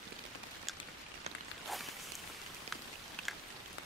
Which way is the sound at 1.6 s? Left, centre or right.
Centre.